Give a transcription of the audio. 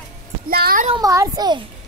ला रहा हूँ बाहर से।